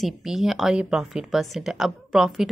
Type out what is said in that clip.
CP है और ये प्रॉफिट परसेंट है। अब प्रॉफिट।